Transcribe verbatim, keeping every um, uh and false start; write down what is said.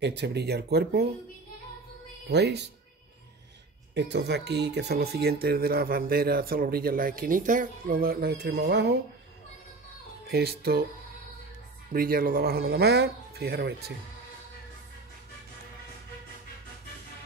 Este brilla el cuerpo, ¿lo veis? Estos de aquí, que son los siguientes de las banderas, solo brillan las esquinitas, los, los extremos abajo. Esto brilla los de abajo nada más. Fijaros este.